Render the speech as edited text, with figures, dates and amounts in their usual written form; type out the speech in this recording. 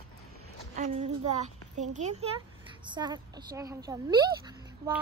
And the thingy here. So she comes from me.